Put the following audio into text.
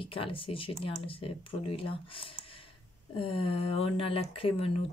C'est génial ce produit-là. On a la crème.